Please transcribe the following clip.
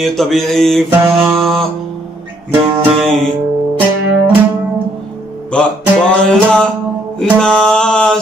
طبيعي فا مي مي با فا لا لا.